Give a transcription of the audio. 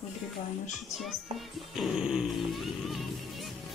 Выгребаем наше тесто.